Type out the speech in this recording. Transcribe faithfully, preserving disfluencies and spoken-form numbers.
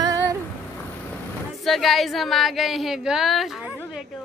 So guys, हम आ गए हैं घर।